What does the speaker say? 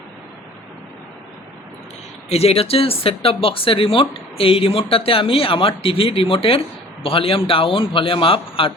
এই যে এটা হচ্ছে সেট টপ বক্সের রিমোট। এই রিমোটটাতে আমি আমার টিভির রিমোটের volume down, volume up আর